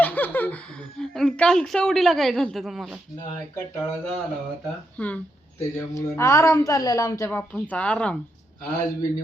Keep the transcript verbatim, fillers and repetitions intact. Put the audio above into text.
आणि काल सवडीला काय झालं तुम्हाला? नाही, कटाळा झाला होता. हम्म. त्याच्यामुळं. आराम चाललेला आमच्या बापूंचा आराम. आज बी.